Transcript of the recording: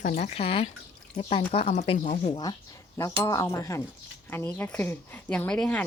ก่อนนะคะเจ๊ปันก็เอามาเป็นหัวหัว แล้วก็เอามาหั่น อันนี้ก็คือยังไม่ได้หั่น